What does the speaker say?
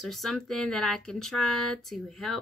Or something that I can try to help.